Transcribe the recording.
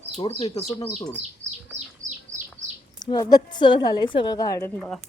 तोडते तसं नको तोड. गच्च झालंय सगळं गार्डन बघा.